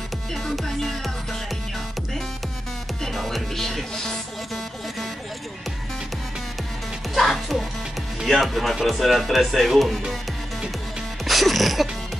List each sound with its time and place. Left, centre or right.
0.3 s music: centre
3.0 s music: centre
7.2 s music: centre
8.3 s speech: centre
11.2 s music: centre